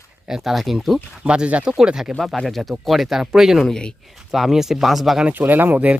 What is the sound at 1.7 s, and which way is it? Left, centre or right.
Speech, centre.